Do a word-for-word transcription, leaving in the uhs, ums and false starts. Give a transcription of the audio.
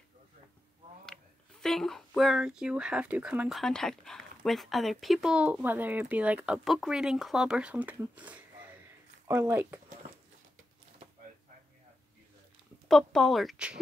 thing where you have to come in contact with other people, whether it be like a book reading club or something, or like football or cheer.